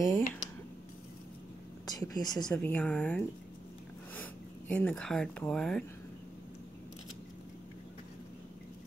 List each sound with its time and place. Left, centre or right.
0.0 s speech: centre
1.9 s speech: centre
2.4 s speech: centre
4.7 s speech: centre